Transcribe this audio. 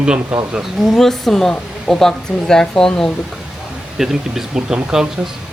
Burada mı kalacağız? Burası mı o baktığımız yer falan olduk. Dedim ki biz burada mı kalacağız?